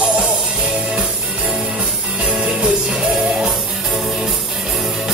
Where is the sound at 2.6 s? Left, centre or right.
Centre.